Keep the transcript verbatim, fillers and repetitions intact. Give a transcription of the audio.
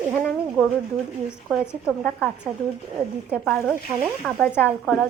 এখানে আমি গরুর দুধ ইউজ করেছি, তোমরা কাঁচা দুধ দিতে পারো এখানে, আবার জাল করা।